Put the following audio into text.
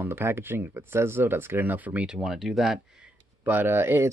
On the packaging, if it says so, that's good enough for me to want to do that. But it's